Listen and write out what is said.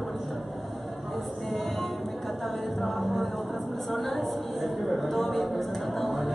Bonito. Me encanta ver el trabajo de otras personas y todo bien, nos han tratado muy bien.